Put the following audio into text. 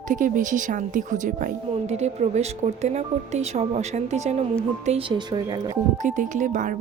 থেকে বেশি শান্তি খুঁজে পাই। মন্দিরে প্রবেশ করতে না করতেই সব অশান্তি যেন মুহূর্তেই শেষ হয়ে গেল। কুহুকে দেখলে বারবার।